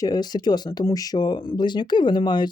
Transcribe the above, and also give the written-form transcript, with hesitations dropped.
Серйозно, тому що близнюки, вони мають.